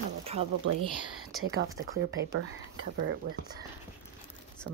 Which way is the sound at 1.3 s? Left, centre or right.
Right.